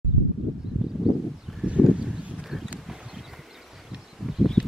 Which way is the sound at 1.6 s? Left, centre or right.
Centre.